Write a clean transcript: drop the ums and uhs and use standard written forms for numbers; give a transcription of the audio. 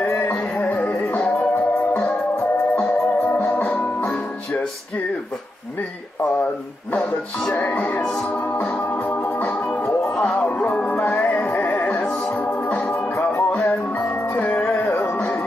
Just give me another chance for our romance. Come on and tell me.